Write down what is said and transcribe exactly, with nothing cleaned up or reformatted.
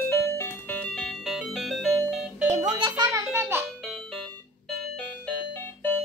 Ibu geser Dede.